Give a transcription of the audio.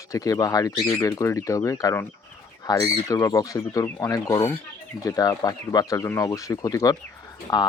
থেকে বা হাঁড়ি থেকে বের করে দিতে হবে, কারণ হাঁড়ির ভিতর বা বক্সের ভিতর অনেক গরম, যেটা পাখির বাচ্চার জন্য অবশ্যই ক্ষতিকর।